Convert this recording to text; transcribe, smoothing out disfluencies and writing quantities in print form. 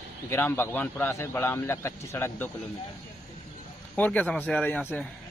ग्राम भगवानपुरा से बड़ा अमला कच्ची सड़क 2 किलोमीटर। और क्या समस्या आ रही है यहाँ से?